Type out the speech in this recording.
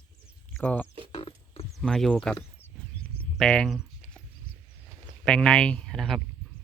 ก็ มาอยู่กับ แปลงในนะครับ